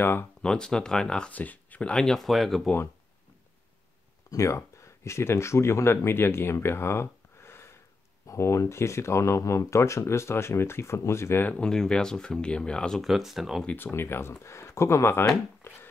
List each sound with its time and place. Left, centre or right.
0.0 s speech: left
0.4 s speech: centre
4.3 s speech: left
11.4 s speech: centre
13.0 s speech: centre
13.7 s speech: left
15.6 s hands: left